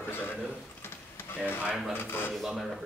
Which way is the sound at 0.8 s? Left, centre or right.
Left.